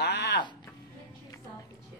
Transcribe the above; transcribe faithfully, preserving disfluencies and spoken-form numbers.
Get yourself a chip.